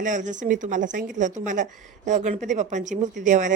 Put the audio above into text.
आल्यावर जसं मी तुम्हाला सांगितलं, तुम्हाला गणपती बाप्पांची मूर्ती देवाऱ्यात.